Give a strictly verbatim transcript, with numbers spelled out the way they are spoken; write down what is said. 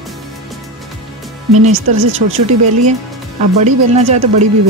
मैंने इस तरह से छोटी छोटी बेली है, आप बड़ी बेलना चाहे तो बड़ी भी।